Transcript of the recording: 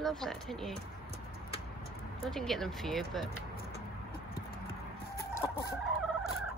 Love that, don't you? I didn't get them for you, but.